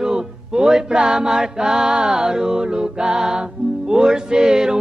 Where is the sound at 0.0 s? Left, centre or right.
Centre.